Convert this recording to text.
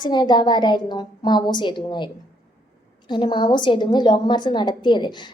നേതാവ് ആരായിരുന്നു? Mao Zedong ആയിരുന്നു. അങ്ങനെ Mao Zedong long March നടത്തിയത്.